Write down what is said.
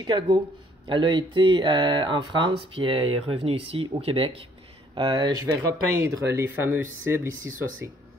Chicago. Elle a été en France, puis elle est revenue ici au Québec. Je vais repeindre les fameuses cibles ici, ça c'est.